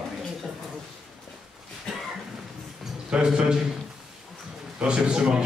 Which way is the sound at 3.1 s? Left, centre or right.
Right.